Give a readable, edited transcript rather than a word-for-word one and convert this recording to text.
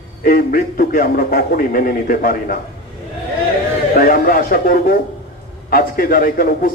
এই মৃত্যুকে আমরা কখনই মেনে নিতে পারি না। তাই আমরা আশা করব আজকে যারা এখানে উপস্থিত।